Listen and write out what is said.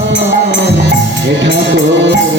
হে ঠাকুর।